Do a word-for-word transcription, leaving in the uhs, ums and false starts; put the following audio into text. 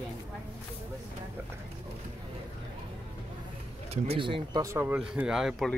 Mission Impossible.